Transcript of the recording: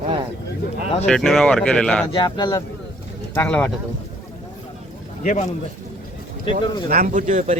शेटने व्यवहार केलेला. म्हणजे आपल्याला चांगला वाटतो. नामपूरचे व्यापारी.